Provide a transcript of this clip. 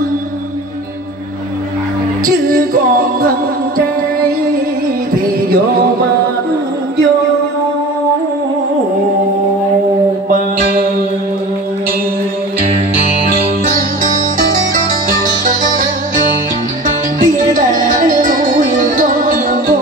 Chứ còn thân trai thì vô bến vô bờ. Tía đã nuôi con.